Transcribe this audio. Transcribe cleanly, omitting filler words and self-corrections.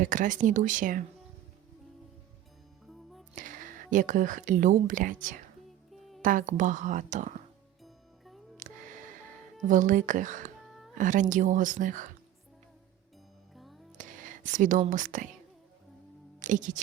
Прекрасні душі, яких люблять так багато великих, грандіозних свідомостей, які